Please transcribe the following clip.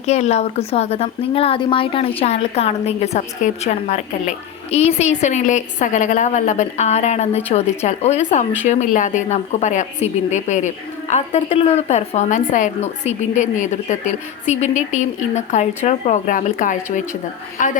എല്ലാവർക്കും സ്വാഗതം. നിങ്ങൾ ആദ്യമായിട്ടാണ് ഈ ചാനൽ കാണുന്നതെങ്കിൽ സബ്സ്ക്രൈബ് ചെയ്യാൻ മറക്കല്ലേ. ഈ സീസണിലെ സകലകലാവല്ലഭൻ ആരാണെന്ന് ചോദിച്ചാൽ ഒരു സംശയവുമില്ലാതെ നമുക്ക് പറയാം സിബിന്റെ പേര്. അത്തരത്തിലുള്ളൊരു പെർഫോമൻസ് ആയിരുന്നു സിബിന്റെ നേതൃത്വത്തിൽ സിബിന്റെ ടീം ഇന്ന് കൾച്ചറൽ പ്രോഗ്രാമിൽ കാഴ്ചവെച്ചത്.